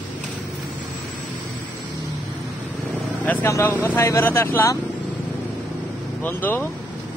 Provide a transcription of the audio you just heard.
আজকে আমরা কোথায় বেড়াতে আসলাম বন্ধু?